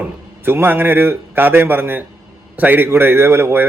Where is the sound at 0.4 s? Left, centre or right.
Right.